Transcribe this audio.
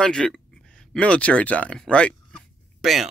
Military time, right? Bam.